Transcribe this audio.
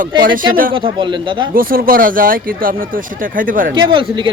পরে সেটা কথা বললেন দাদা? গোসল করা যায়, কিন্তু আপনি তো সেটা খাইতে পারেন। কে বলছে?